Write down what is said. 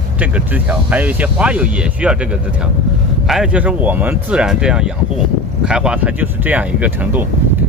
这个枝条，还有一些花友也需要这个枝条，还有就是我们自然这样养护开花，它就是这样一个程度。